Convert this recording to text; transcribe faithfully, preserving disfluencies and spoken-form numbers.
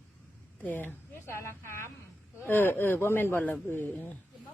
แต่ อยู่สารคาม เออเออบ่แม่นบอระบือ